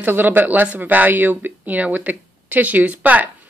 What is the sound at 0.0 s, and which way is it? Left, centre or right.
Speech, right.